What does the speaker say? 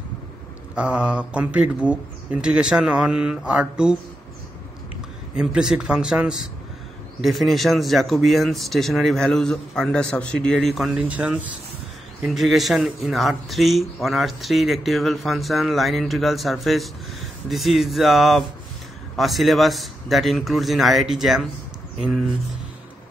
Complete book, integration on R2, implicit functions, definitions, Jacobians, stationary values under subsidiary conditions, integration in R3, on R3, rectifiable function, line integral, surface. This is a syllabus that includes in IIT JAM in.